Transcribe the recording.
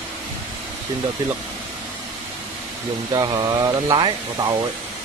Cylinder thủy lực dùng cho họ đánh lái vào tàu ấy.